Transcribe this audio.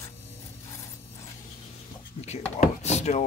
Okay, while it's still